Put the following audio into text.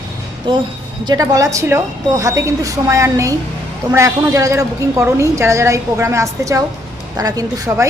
তো যেটা বলার ছিল, তো হাতে কিন্তু সময় আর নেই। তোমরা এখনও যারা যারা বুকিং করোনি, যারা যারা এই প্রোগ্রামে আসতে চাও, তারা কিন্তু সবাই।